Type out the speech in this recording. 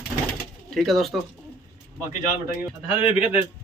ठीक है दोस्तों, बाकी जाल मटाएंगे।